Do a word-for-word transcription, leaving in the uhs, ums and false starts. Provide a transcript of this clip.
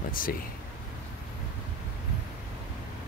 Let's see.